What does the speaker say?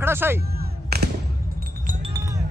تکړه شئ.